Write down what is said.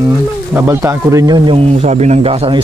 Nabaltaan ko rin yun, yung sabi ng gasa ng